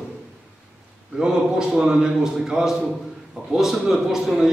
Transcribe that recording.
Veoma poštovana njegovo slikarstvo, a posebno je poštovana.